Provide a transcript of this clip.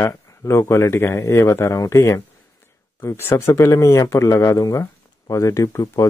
Low quality का है, ये बता रहा हूँ, ठीक है। तो सबसे पहले मैं यहाँ पर लगा दूंगा पॉजिटिव टू